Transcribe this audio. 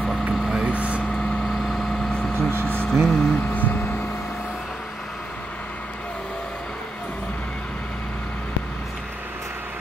Fucking ice. Sometimes she stinks.